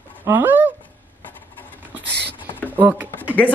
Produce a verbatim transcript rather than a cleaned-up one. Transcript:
Okay.